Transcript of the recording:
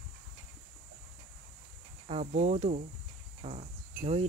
모두 너희.